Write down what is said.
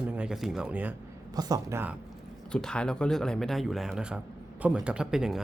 ยังไงกับสิ่งเหล่านี้เพราะสองดาบ สุดท้ายเราก็เลือกอะไรไม่ได้อยู่แล้วนะครับ เพราะเหมือนกับถ้าเป็นอย่างนั้น